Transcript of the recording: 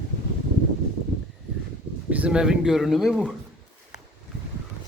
Bizim evin görünümü bu.